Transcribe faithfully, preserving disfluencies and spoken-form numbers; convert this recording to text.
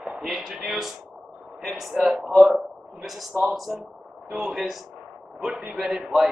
He introduced him, uh, her, Missus Thompson, to his would-be wedded wife.